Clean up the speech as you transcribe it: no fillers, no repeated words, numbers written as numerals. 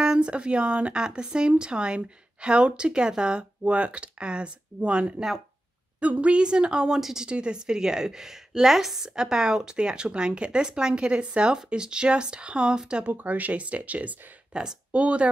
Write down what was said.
Strands of yarn at the same time, held together, worked as one. Now, the reason I wanted to do this video, less about the actual blanket. This blanket itself is just half double crochet stitches. That's all there